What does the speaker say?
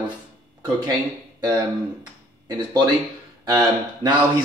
With cocaine in his body. Now he's